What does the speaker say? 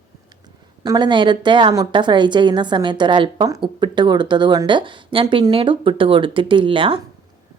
നമ്മൾ നേരത്തെ ആ മുട്ട ഫ്രൈ ചെയ്യുന്ന സമയത്ത് ഒരല്പം ഉപ്പിട്ട് കൊടുത്തത് കൊണ്ട് ഞാൻ പിന്നീട് ഉപ്പിട്ട് കൊടുത്തിട്ടില്ല.